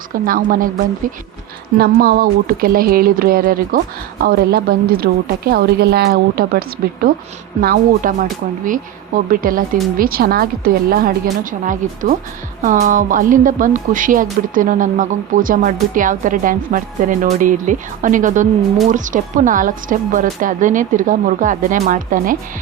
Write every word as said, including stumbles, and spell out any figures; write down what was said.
ಮುಗಿಸ್ಕೊಂಡು ನಾವು ಮನೆಗೆ ಬಂದ್ವಿ. ನಮ್ಮ ಮಾವ ಊಟಕ್ಕೆಲ್ಲ ಹೇಳಿದರು ಯಾರ್ಯಾರಿಗೋ, ಅವರೆಲ್ಲ ಬಂದಿದ್ದರು ಊಟಕ್ಕೆ. ಅವರಿಗೆಲ್ಲ ಊಟ ಬಡಿಸ್ಬಿಟ್ಟು ನಾವು ಊಟ ಮಾಡ್ಕೊಂಡ್ವಿ, ಒಬ್ಬಿಟ್ಟೆಲ್ಲ ತಿಂದ್ವಿ. ಚೆನ್ನಾಗಿತ್ತು, ಎಲ್ಲ ಅಡುಗೆನೂ ಚೆನ್ನಾಗಿತ್ತು. ಅಲ್ಲಿಂದ ಬಂದು ಖುಷಿಯಾಗಿಬಿಡ್ತೇನೋ ನನ್ನ ಮಗಂಗೆ ಪೂಜೆ ಮಾಡಿಬಿಟ್ಟು ಯಾವ ಥರ ಡ್ಯಾನ್ಸ್ ಮಾಡ್ತಾನೆ ನೋಡಿ ಇಲ್ಲಿ. ಅವನಿಗೆ ಅದೊಂದು ಮೂರು ಸ್ಟೆಪ್ಪು ನಾಲ್ಕು ಸ್ಟೆಪ್ ಬರುತ್ತೆ, ಅದನ್ನೇ ತಿರ್ಗಾ ಮುರ್ಗಾ ಅದನ್ನೇ ಮಾಡ್ತಾನೆ.